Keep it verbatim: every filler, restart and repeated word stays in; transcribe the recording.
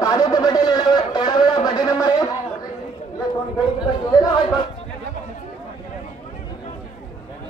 आदित्य पटेल एड़ावेड़ा पट्टी नंबर एक। ये सोनखेड़ी की पट्टी है ना।